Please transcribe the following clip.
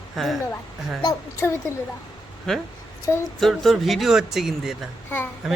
হ্যাঁ। ধন্যবাদ। হ্যাঁ। দাও, ছবি তুলে দাও। হ্যাঁ। ছবি। তোর ভিডিও হচ্ছে কিন্তু এটা। হ্যাঁ। আমি।